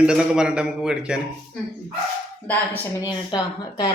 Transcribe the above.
ഉണ്ടെന്നൊക്കെ പറഞ്ഞിട്ട് നമുക്ക് മേടിക്കാൻ. ദാഹശമനിയാണ് കേട്ടോ.